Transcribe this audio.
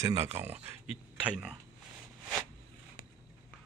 せなあかんわ。痛いな。